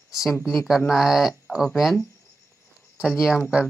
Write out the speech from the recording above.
Simply करना है open. चलिए हम कर।